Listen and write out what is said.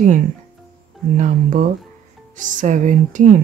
Number 17.